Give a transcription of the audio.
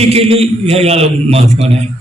केली याला महत्त्व नाही.